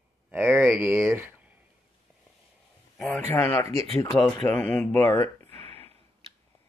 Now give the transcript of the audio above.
There it is. I'm trying not to get too close because I don't want to blur it.